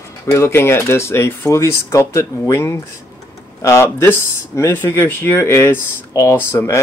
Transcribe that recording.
We're looking at this, a fully sculpted wings. This minifigure here is awesome.